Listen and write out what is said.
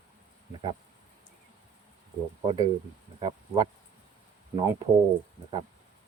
นะครับ หลวงพ่อเดิมนะครับ วัด หนองโพนะครับ